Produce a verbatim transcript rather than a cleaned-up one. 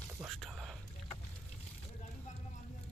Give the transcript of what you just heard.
কষ্ট।